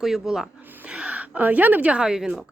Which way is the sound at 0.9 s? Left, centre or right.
Right.